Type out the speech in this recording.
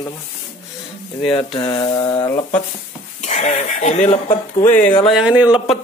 Teman. Ini ada lepet. Ini lepet kue. Kalau yang ini lepet.